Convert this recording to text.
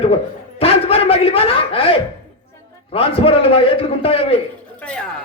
Transfer పగిలిపోలా? ట్రాన్స్ఫర్లు మా ఏట్లకు ఉంటాయి అవి. ఉంటాయా?